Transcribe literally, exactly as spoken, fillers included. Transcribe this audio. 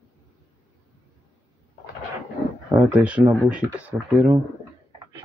A to jeszcze na busik z papieru.